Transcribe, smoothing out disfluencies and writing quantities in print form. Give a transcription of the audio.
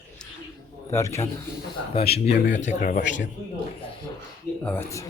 Derken ben şimdi yemeğe tekrar başlayayım. Evet.